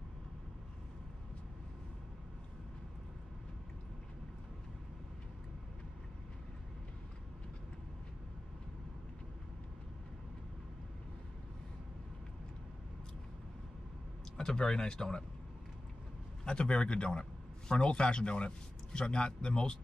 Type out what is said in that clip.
That's a very nice donut. That's a very good donut. For an old-fashioned donut, which I'm not the most